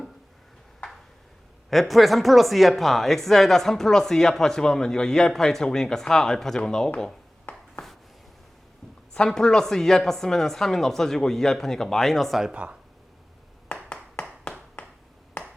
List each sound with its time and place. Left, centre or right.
1.7 s speech: centre
7.5 s a sound: left
9.1 s speech: centre
12.5 s speech: centre
13.9 s clapping: centre
14.8 s finger snapping: left